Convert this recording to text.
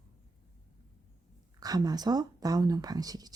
감아서 나오는 방식이죠.